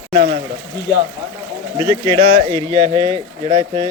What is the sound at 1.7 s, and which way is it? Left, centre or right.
Speech, centre.